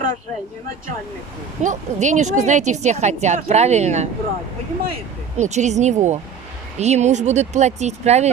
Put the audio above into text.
Выражение начальнику. Ну, денежку, знаете, все хотят, правильно? Брать, понимаете? Ну, через него. Ему ж будут платить, правильно?